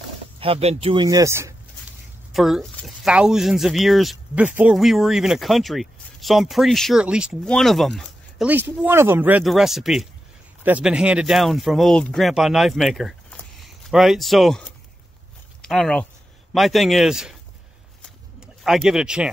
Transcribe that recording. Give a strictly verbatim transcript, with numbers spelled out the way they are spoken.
Have been doing this for thousands of years before we were even a country. So I'm pretty sure at least one of them, at least one of them read the recipe that's been handed down from old Grandpa Knife Maker. Right? So, I don't know. My thing is, I give it a chance.